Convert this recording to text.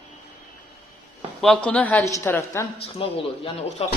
Balkona hər iki tərəfdən çıxmaq olur. Yəni otaq.